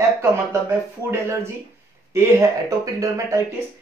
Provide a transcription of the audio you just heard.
F का मतलब है फूड एलर्जी, ए है एटोपिक डर्मेटाइटिस,